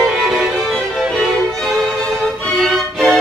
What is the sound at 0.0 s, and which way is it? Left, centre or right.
Music, centre.